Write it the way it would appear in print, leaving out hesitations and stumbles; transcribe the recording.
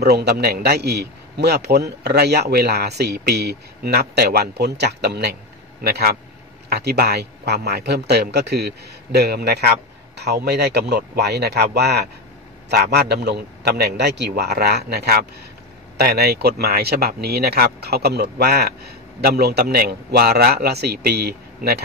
รงตำแหน่งได้อีกเมื่อพ้นระยะเวลา4ปีนับแต่วันพ้นจากตำแหน่งนะครับ อธิบายความหมายเพิ่มเติมก็คือเดิมนะครับเขาไม่ได้กำหนดไว้นะครับว่า สามารถดำรงตำแหน่งได้กี่วาระนะครับ แต่ในกฎหมายฉบับนี้นะครับเขากำหนดว่าดำรงตำแหน่งวาระละ4ปีนะ